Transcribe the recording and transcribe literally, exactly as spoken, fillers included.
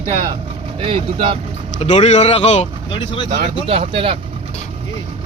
এই দুটা দড়ি ধরে রাখো। দাঁড় দুটো হাতে রাখ।